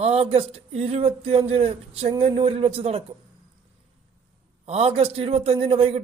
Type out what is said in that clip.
August 25-ന് ചെങ്ങന്നൂരിൽ വെച്ച് നടക്കും. ആഗസ്റ്റ് 25-ന് വൈകിട്ട്.